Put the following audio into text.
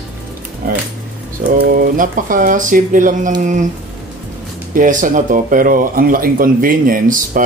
Alright. So, napaka-simple lang ng pyesa na to, pero ang laking convenience.